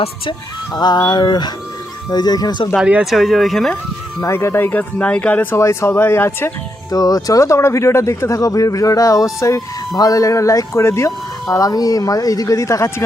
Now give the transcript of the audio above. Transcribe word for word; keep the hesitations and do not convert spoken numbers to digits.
আসছে। আর ওই যে এখানে সব দাঁড়িয়ে আছে, ওই যে ওইখানে নায়িকা টায়িকা নায়িকারে সবাই সবাই আছে। তো চলো তোমরা ভিডিওটা দেখতে থাকো, ভিডিওটা অবশ্যই ভালো লাগলে লাইক করে দিও। আর আমি এদিক ওদিক তাকাচ্ছি।